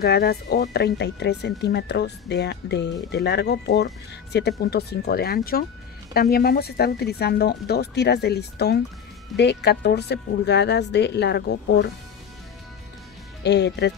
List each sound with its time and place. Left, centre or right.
0.0 s speech: left
13.4 s speech: left